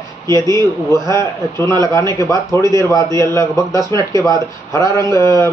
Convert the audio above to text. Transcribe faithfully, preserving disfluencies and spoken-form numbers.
कि यदि वह चूना लगाने के बाद थोड़ी देर बाद या लगभग दस मिनट के बाद हरा रंग।